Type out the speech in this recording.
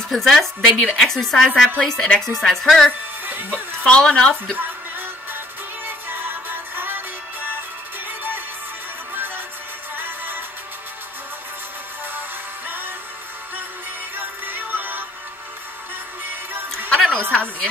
Possessed. They need to exorcise that place and exorcise her. Falling off. I don't know what's happening.